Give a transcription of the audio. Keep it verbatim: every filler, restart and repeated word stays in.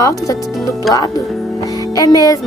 Alto, tá tudo nublado. É mesmo.